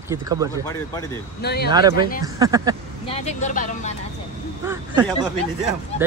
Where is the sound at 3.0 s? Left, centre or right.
Centre.